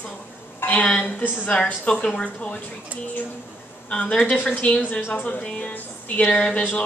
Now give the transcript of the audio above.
And this is our spoken word poetry team. There are different teams. There's also dance, theater, visual.